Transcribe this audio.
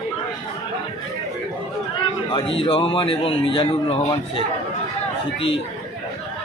আজিজ রহমান এবং মিজানুর রহমান শেখ স্মৃতি।